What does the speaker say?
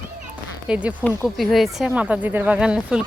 এই যে ফুলকপি হয়েছে মাতাজিদের বাগানে ফুল।